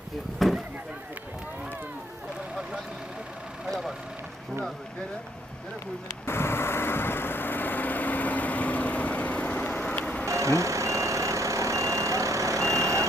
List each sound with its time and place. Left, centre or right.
0.3 s a sound: centre
3.7 s vehicle: centre
6.2 s vehicle: left
10.2 s reversing beeps: right